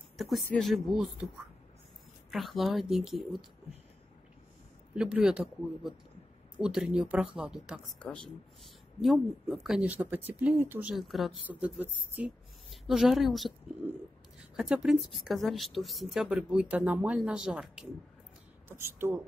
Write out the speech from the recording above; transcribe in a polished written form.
Такой свежий воздух, прохладненький. Вот люблю я такую вот утреннюю прохладу, так скажем. Днем, конечно, потеплеет уже градусов до 20. Но жары уже... Хотя, в принципе, сказали, что в сентябре будет аномально жарким. Так что